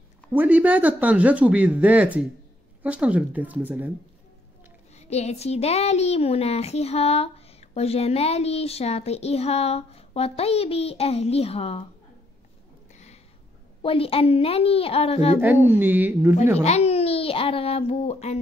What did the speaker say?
ولماذا طنجة بالذات؟ علاش طنجة بالذات مثلا؟ لاعتدال مناخها وجمال شاطئها وطيب أهلها، ولأنني أرغب ولأني نون فين أخرى؟ ولأني أرغب أن.